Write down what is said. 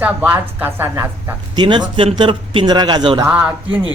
बाज कसा नाचता. तिनंच नंतर पिंजरा गाजवला. हा, तिने.